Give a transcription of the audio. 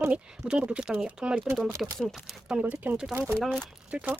코믹 무중복 60장이에요. 정말 이쁜 도안밖에 없습니다. 그다음 이건 세티언 7자 한 권이랑 필터.